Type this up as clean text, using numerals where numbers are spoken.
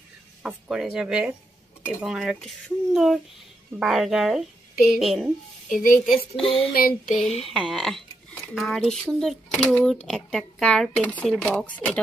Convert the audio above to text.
Of করে যাবে। এবং আর একটা সুন্দর বার্গার পেন, এটা স্নোম্যান পেন। হ্যাঁ, আর এই সুন্দর কিউট একটা কার পেন্সিল বক্স, এটা।